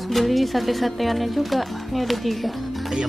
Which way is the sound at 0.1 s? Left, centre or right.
Centre.